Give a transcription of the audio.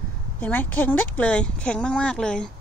เห็นไหมแข็งเด็กเลย แข็งมากๆเลย